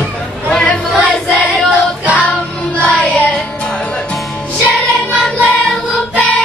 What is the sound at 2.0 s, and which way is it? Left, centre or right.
Child singing, right.